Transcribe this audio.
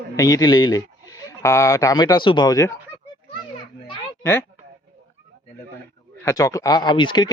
અહીંયાથી લઈ લે. હા, ટામેટા શું ભાવ છે? હે, આ ચોકલેટ, આ બિસ્કિટ.